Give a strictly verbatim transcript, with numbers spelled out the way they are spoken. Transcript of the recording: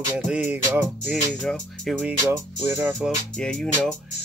League. Oh, here we go, here we go with our flow. Yeah, you know.